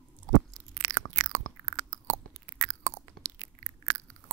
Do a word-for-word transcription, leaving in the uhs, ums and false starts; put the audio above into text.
(no speech)